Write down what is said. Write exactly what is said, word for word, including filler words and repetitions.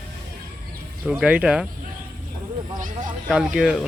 তো গাড়িটা কালকে।